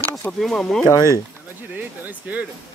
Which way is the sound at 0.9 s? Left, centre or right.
Left.